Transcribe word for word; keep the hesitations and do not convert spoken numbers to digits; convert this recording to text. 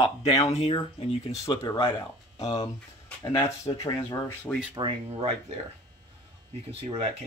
Down here, and you can slip it right out. Um, and that's the transverse leaf spring right there. You can see where that came.